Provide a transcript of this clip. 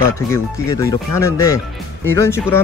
되게 웃기게도 이렇게 하는데 이런 식으로.